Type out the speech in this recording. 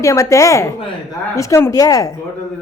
ಮತ್ತೆ ಇಸ್ಕೊಂಬಿಟ್ಯಾ?